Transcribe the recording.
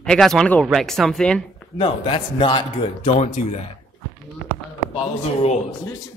Hey guys, want to go wreck something? No, that's not good. Don't do that. Follow the rules.